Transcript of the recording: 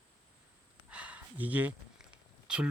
이게.